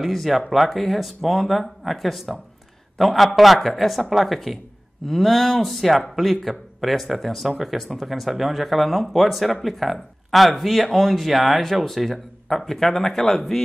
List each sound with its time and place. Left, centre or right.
0.0 s speech: centre